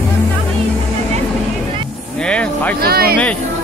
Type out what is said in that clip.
Nee, reicht das noch nicht.